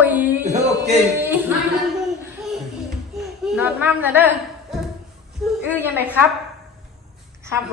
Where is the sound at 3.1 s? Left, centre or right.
Centre.